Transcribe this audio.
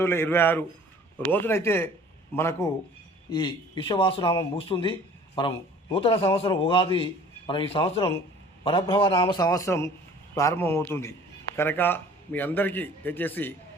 2026 రోజునైతే మనకు ఈ విశ్వావసునామం ముగుస్తుంది. మనం నూతన సంవత్సరం ఉగాది, మనం ఈ సంవత్సరం పరబ్రహ్మనామ సంవత్సరం ప్రారంభమవుతుంది. కనుక మీ అందరికీ దయచేసి.